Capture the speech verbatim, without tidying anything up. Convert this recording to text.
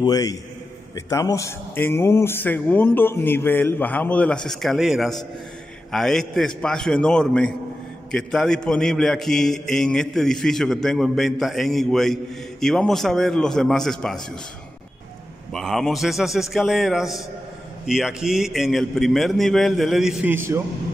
Higüey. Estamos en un segundo nivel, bajamos de las escaleras a este espacio enorme que está disponible aquí en este edificio que tengo en venta en Higüey, y vamos a ver los demás espacios. Bajamos esas escaleras y aquí en el primer nivel del edificio.